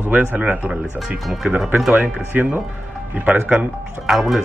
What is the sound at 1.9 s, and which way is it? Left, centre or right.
Speech, right.